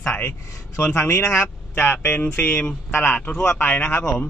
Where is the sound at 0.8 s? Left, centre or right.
Left.